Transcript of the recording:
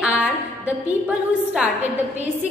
Are the people who started the basic.